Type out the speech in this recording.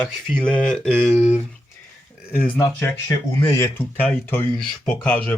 Za chwilę, znaczy jak się umyję tutaj, to już pokażę.